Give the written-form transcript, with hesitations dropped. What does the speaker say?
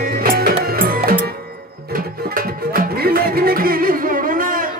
मी लग्न केली सोडून.